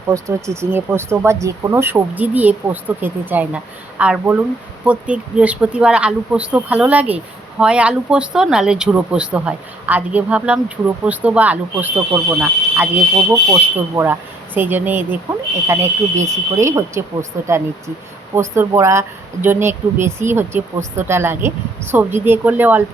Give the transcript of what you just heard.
পোস্ত, চিচিঙে পোস্ত বা যে কোনো সবজি দিয়ে পোস্ত খেতে চায় না। আর বলুন, প্রত্যেক বৃহস্পতিবার আলু পোস্ত ভালো লাগে? হয় আলু পোস্ত, নাহলে ঝুড়ো পোস্ত হয়। আজকে ভাবলাম ঝুড়ো পোস্ত বা আলু পোস্ত করব না, আজকে করব পোস্তর বড়া। সেই জন্যে এই দেখুন, এখানে একটু বেশি করেই হচ্ছে পোস্তটা নিচ্ছি। পোস্তর বড়ার জন্যে একটু বেশিই হচ্ছে পোস্তটা লাগে, সবজি দিয়ে করলে অল্প।